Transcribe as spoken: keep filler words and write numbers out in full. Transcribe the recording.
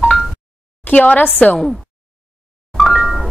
Que horas são?